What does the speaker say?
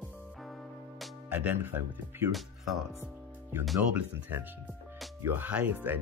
Identify with your purest thoughts, your noblest intentions, your highest